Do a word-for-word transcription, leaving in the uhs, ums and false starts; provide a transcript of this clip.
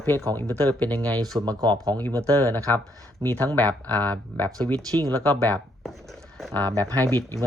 เภทของอินเวอร์เตอร์เป็นยังไง ส่วนประกอบของอินเวอร์เตอร์นะครับ มีทั้งแบบอ่าแบบ switching แล้วก็แบบ อ่าแบบไฮบริด.